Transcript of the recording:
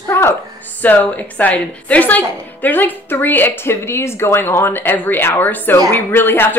Sprout. So excited. There's like 3 activities going on every hour, so we really have to